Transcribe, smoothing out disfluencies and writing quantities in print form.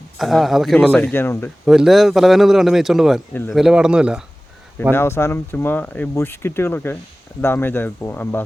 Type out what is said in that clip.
അതൊക്കെ ഉള്ളല്ലേ? അടിക്കാനുണ്ട്. വലിയ തലവേദന ഒന്നും വണ്ടി മേയിച്ചോണ്ട് പോകാൻ വലിയ പാടൊന്നുമില്ല. പിന്നെ അവസാനം ചുമ്മാ ഈ ബുഷ് കിറ്റുകളൊക്കെ ഡാമേജ് ആയി പോകും.